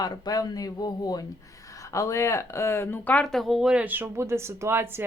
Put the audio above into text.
Певний вогонь. Але ну, карти говорять, що буде ситуація.